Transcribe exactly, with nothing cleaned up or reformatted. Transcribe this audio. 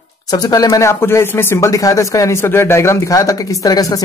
सबसे पहले मैंने आपको जो है इसमें सिंबल दिखाया था इसका, यानी इसका जो है डायग्राम दिखाया था कि किस तरह का इसका।